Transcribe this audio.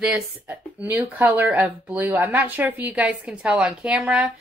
This new color of blue. I'm not sure if you guys can tell on camera.